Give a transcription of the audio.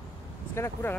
Sekarang kurang.